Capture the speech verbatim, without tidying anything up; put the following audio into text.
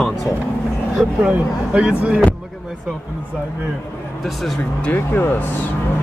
Console. Right. I can sit here and look at myself in the side mirror. This is ridiculous.